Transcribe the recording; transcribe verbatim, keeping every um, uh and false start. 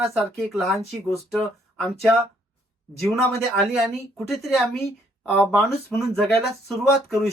सारखी एक लहानशी गोष्ट आमच्या जीवनामध्ये आली आणि कुठेतरी आम्ही अ, माणूस म्हणून जगायला सुरुवात करू.